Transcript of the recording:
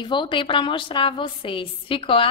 E voltei para mostrar a vocês. Ficou